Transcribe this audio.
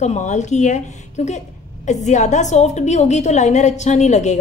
कमाल की है, क्योंकि ज़्यादा सॉफ्ट भी होगी तो लाइनर अच्छा नहीं लगेगा।